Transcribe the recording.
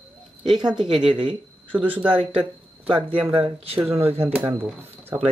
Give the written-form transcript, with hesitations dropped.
এইখান থেকে দিয়ে দিই, শুধু শুধু আরেকটা প্লাগ দিয়ে আমরা কিসের জন্য ওইখান থেকে আনবো সাপ্লাই।